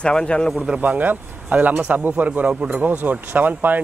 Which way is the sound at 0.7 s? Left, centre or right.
Right.